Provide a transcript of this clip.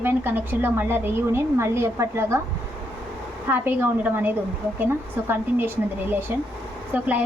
Divine కనెక్షన్లో మళ్ళీ reunion, మళ్ళీ ఎప్పట్లాగా హ్యాపీగా ఉండడం అనేది ఉంది, ఓకేనా? సో కంటిన్యూషన్ ఉంది రిలేషన్. సో.